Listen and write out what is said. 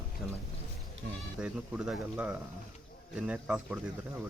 ಚೆನ್ನಾಗಿ. ಇದನ್ನು ಕುಡಿದಾಗೆಲ್ಲ ಎಣ್ಣೆ ಕಾಸು ಕೊಡ್ತಿದ್ರೆ.